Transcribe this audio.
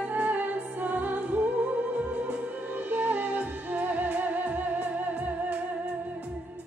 Sa nou berger.